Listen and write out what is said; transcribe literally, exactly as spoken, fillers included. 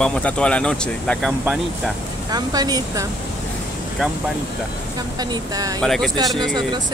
Vamos a estar toda la noche. La campanita. Campanita. Campanita. Campanita. Para que te llegue. Nosotros.